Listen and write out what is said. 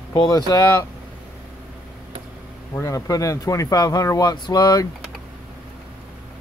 Pull this out. We're going to put in a 2500 watt slug.